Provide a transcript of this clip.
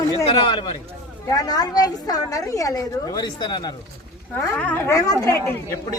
ఎంత రావాలి మరి? 4000 ఇస్తా ఉన్నారు, ఇవ్వలేదు. ఎవరు ఇస్తానన్నారు? రేవంత్ రెడ్డి. ఎప్పుడు?